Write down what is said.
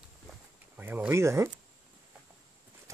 Vaya movida, ¿eh?